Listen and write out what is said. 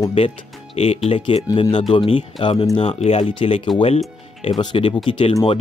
Bèt, e lè ke menm nan dòmi, menm nan reyalite lè ke w wè l, e paske depi w kite l mòde.